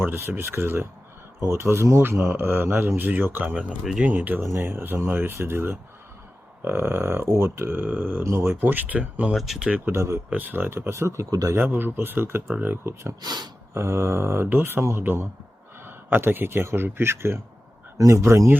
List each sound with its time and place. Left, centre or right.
0.0 s speech: right
3.8 s speech: centre
4.1 s speech: right
9.3 s speech: centre
9.6 s speech: centre
9.9 s speech: right
10.2 s speech: right
11.3 s a man's voice: right
11.5 s speech: right
13.2 s speech: right
13.7 s speech: right